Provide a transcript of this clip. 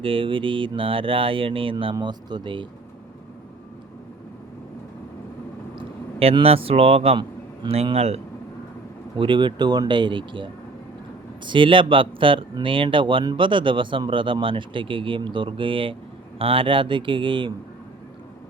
ഗൗരി നാരായണി നമോസ്തുതേ എന്ന ശ്ലോകം നിങ്ങൾ ഉരുവിട്ടുകൊണ്ടേയിരിക്കുക. ചില ഭക്തർ നീണ്ട 9 ദിവസം വ്രതം അനുഷ്ഠിക്കുകയും ദുർഗയെ ആരാധിക്കുകയും.